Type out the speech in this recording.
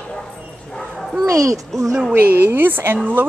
Meet Louise, and